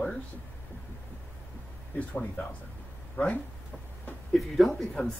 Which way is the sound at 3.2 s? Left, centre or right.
Left.